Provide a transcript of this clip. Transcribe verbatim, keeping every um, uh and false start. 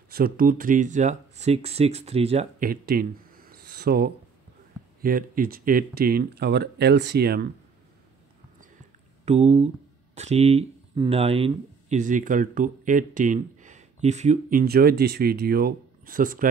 So two three is six, six three is eighteen. So here is eighteen. Our L C M two three nine is equal to eighteen. If you enjoyed this video, subscribe.